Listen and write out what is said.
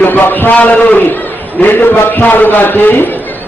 పక్షాలలో రెండు పక్షాలుగా చేరి.